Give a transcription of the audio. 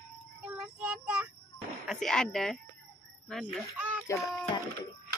Masih ada. Masih ada. Mana? Coba cari dulu.